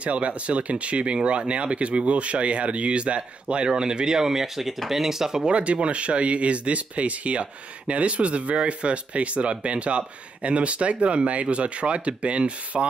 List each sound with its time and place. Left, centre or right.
0.0 s speech: right; by 5.5 s centre
5.5 s speech: right